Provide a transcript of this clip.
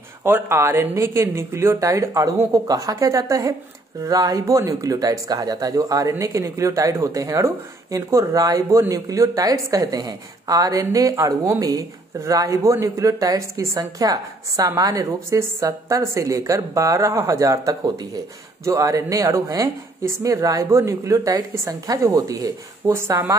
और आरएनए के न्यूक्लियोटाइड अणुओं को कहा क्या जाता है? राइबोन्यूक्लियोटाइड्स कहा जाता है। जो आरएनए के न्यूक्लियोटाइड होते हैं अणु, इनको राइबोन्यूक्लियोटाइड्स कहते हैं। आरएनए अणुओं में राइबोन्यूक्लियोटाइड्स की संख्या सामान्य रूप से 70 से लेकर 12,000 तक होती है। जो आरएनए अणु हैं इसमें राइबोन्यूक्लियोटाइड की संख्या जो होती है वो सामान्य